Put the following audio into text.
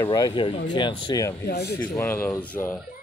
Right here, you can't see him. He's one of those.